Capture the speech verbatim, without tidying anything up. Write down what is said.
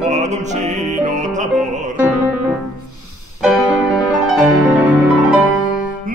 Ad uncino d'amor.